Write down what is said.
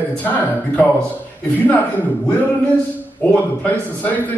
The time, because if you're not in the wilderness or the place of safety,